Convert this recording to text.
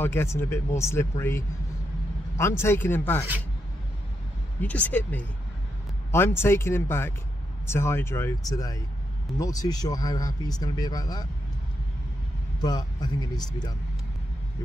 Getting a bit more slippery. I'm taking him back. You just hit me. I'm taking him back to Hydro today. I'm not too sure how happy he's going to be about that, but I think it needs to be done.